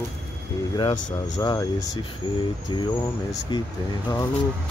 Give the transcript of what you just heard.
E graças a esse feito e homens que têm valor.